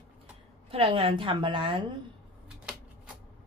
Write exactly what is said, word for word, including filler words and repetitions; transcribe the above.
พลังงาน Temperance